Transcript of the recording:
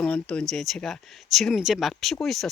또 이제 제가 지금 이제 막 피고 있었어요.